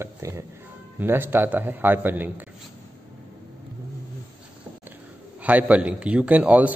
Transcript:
सकते हैं। नेक्स्ट आता है hyperlink. Hyperlink, you can also